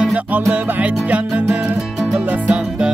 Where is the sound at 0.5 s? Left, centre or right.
Right.